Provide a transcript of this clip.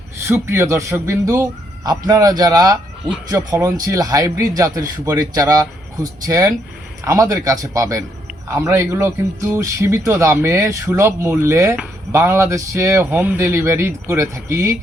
সুপ্রিয় দর্শকবিন্দু, আপনারা যারা উচ্চ ফলনশীল হাইব্রিড জাতের সুপারির চারা খুঁজছেন আমাদের কাছে পাবেন। আমরা এগুলো কিন্তু সীমিত দামে সুলভ মূল্যে বাংলাদেশে হোম ডেলিভারি করে থাকি।